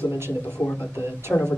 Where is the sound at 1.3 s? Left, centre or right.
Centre.